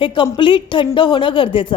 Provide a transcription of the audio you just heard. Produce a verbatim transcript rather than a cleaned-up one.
हे कंप्लीट थंड होणं गरजेचं.